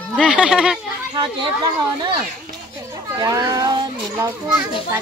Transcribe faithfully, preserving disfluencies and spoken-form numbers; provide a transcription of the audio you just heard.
Thao chết là họ nữa. Giờ mình lo cũng.